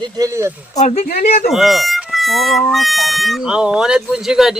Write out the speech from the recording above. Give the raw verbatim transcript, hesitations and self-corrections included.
ઠેલી હતી. અડધી ઠેલી હતું. હા. ઓ તારી. હા, ઓને જ પૂંછી કાઢી.